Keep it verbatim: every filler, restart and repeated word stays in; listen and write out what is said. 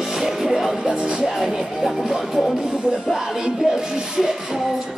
그래 어디 가서 자랑해. 나쁜 건 돈 누구보다 빨리 배우지 shit.